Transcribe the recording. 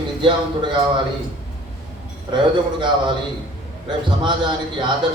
విద్యావంతుడు కావాలి, ప్రయోజకుడు కావాలి, రేపు సమాజానికి ఆదర్శ.